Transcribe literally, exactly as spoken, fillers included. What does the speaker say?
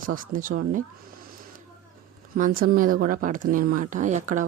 వస్తుంది చూడండి. మంచం మీద కూడా పడుతున్నాయి అనమాట. ఎక్కడ.